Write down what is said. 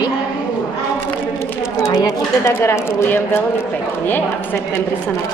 A ja ti teda gratulujem veľmi pekne a v septembri sa na